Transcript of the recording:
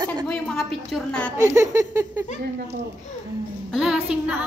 Send mo yung mga picture natin. Ala, lasing na.